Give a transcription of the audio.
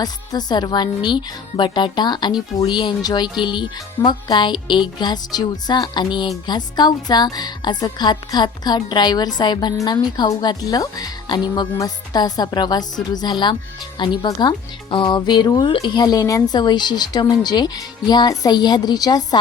मस्त सर्वांनी बटाटा आणि पोळी एन्जॉय केली. मग काय, एक घास चिवचा आणि एक घास काऊचा असं खात खात खात ड्रायव्हर साहेबांना मी खाऊ घातलं आणि मग मस्त असा प्रवास सुरू झाला. आणि बघा, वेरूळ ह्या लेण्यांचं वैशिष्ट्य म्हणजे ह्या सह्याद्रीच्या.